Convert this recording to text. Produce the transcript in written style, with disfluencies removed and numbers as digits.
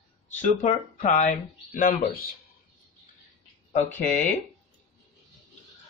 Super prime numbers. Okay.